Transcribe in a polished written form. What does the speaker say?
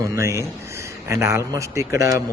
ఉన్నాయి. And almost ఇక్కడ.